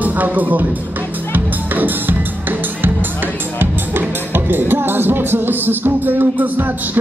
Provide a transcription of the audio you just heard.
Alkoholik. Ok. Danas boce se skupljaju ko značke.